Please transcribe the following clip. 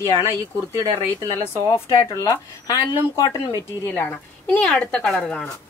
ആണ് ഈ കുർത്തിയുടെ റേറ്റ്. നല്ല സോഫ്റ്റ് ആയിട്ടുള്ള handloom cotton material ആണ്. ഇനി അടുത്ത കളർ കാണാം.